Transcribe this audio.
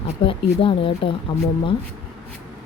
അപ്പം ഇതാണ് കേട്ടോ അമ്മൂമ്മ.